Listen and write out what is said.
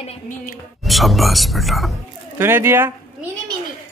शाबाश बेटा। तूने दिया? मीने।